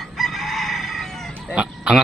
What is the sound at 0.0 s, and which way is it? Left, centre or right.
Chicken, centre.